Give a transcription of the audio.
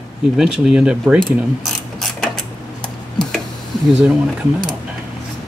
You eventually end up breaking them because they don't want to come out.